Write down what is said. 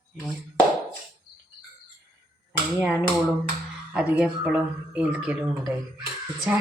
അതിന് ഞാനും ഓളും അധികം എപ്പോഴും ഏൽക്കലുമുണ്ട്.